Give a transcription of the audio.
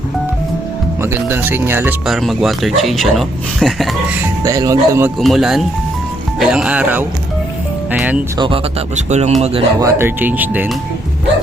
Magandang senyales para mag water change, ano? Dahil magdamag umulan, ilang araw. Ayan, so kakatapos ko lang mag water change din.